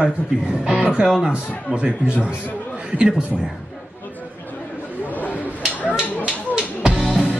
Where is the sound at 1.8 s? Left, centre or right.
Right.